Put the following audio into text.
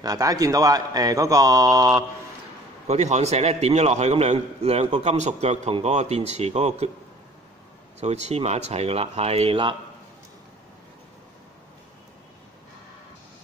嗱，大家見到啊，嗰啲焊錫咧點咗落去，咁兩個金屬腳同嗰個電池嗰個腳就會黐埋一齊噶啦，係啦。